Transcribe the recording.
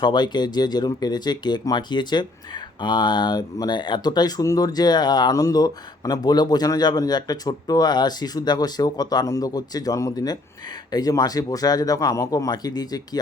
সবাইকে যে যেরম পেরেছে কেক মাখিয়েছে। আর মানে এতটাই সুন্দর যে আনন্দ, মানে বলে বোঝানো যাবে না যে একটা ছোট্ট শিশু দেখো সেও কত আনন্দ করছে জন্মদিনে। এই যে মাসি বসে আছে দেখো, আমাকেও মাখিয়ে দিয়েছে, কি।